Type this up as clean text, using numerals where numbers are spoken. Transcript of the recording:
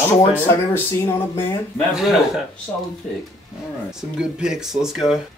Shorts I've ever seen on a man. Matt Riddle, solid pick. All right. Some good picks. Let's go.